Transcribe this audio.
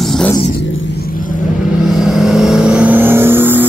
(no speech)